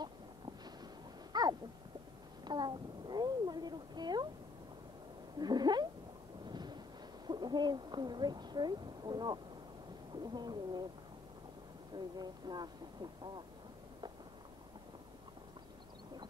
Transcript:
Oh, hello. Hey, my little girl. Put your hands, can you reach through or not? Put your hand in there. Through there. No, it's too far.